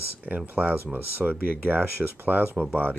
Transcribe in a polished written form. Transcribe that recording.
And plasmas. So it'd be a gaseous plasma body.